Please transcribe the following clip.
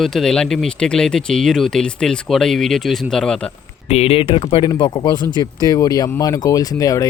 అవుతుంది. ఇలాంటి మిస్టేక్లు అయితే చెయ్యరు తెలిసి తెలిసి కూడా. ఈ వీడియో చూసిన తర్వాత రేడియేటర్కి పడిన బొక్క కోసం చెప్తే ఓడి అమ్మ అనుకోవాల్సిందే ఎవడైనా.